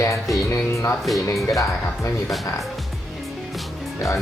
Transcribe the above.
กนสีหนึ่งน็อตสีหนึ่งก็ได้ครับ ไม่มีปัญหา เดี๋ยว